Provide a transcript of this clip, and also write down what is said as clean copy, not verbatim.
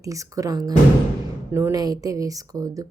తీసుకురాగానే నూనె అయితే వేసుకోవద్దు.